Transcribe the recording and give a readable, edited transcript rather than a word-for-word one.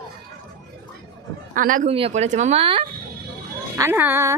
আনা ঘুমিয়ে পড়েছে। মামা, আনহা।